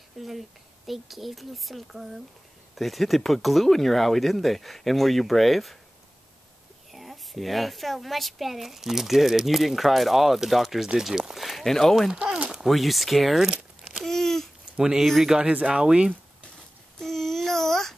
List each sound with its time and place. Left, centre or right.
0.2 s speech: centre
6.9 s speech: centre
14.0 s babbling: centre
14.8 s speech: centre
17.0 s child singing: centre